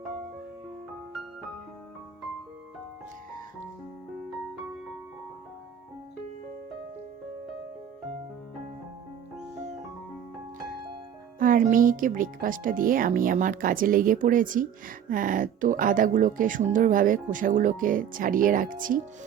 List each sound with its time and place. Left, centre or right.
11.3 s speech: right